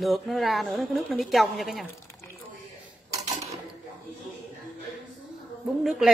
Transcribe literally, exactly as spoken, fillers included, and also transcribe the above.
Lượt nó ra nữa, cái nước nó mới trong nha cả nhà. Bún nước lèo.